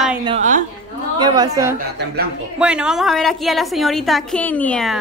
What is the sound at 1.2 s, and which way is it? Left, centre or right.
A woman's voice, centre.